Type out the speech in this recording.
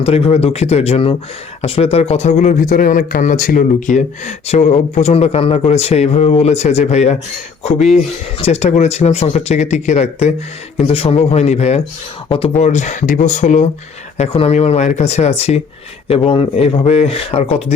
আন্তরিকভাবে দুঃখিত এর জন্য। আসলে তার কথাগুলোর ভিতরে অনেক কান্না ছিল লুকিয়ে। সে প্রচণ্ড কান্না করেছে, এইভাবে বলেছে যে ভাইয়া খুবই চেষ্টা করেছিলাম সংসারটাকে টিকিয়ে রাখতে, কিন্তু সম্ভব হয়নি ভাইয়া। অতঃপর ডিভোর্স হলো, এখন আমি আমার মায়ের কাছে আছি এবং এভাবে আর কতদিন।